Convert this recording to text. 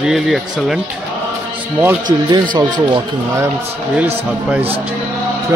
Really excellent. Small children also walking. I am really surprised.